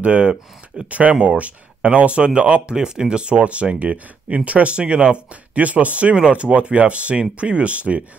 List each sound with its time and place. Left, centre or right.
0.0 s speech: right
2.7 s speech: centre